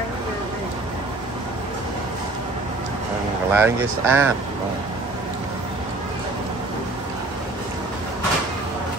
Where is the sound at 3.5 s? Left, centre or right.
Centre.